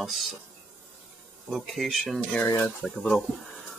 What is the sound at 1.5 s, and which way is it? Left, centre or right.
Speech, centre.